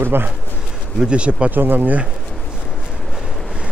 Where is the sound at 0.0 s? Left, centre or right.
Right.